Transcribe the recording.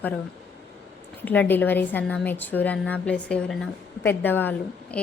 ఒకరు ఇట్లా డెలివరీస్ అన్నా, మెచ్యూర్ అన్నా, ప్లస్ ఎవరైనా పెద్దవాళ్ళు.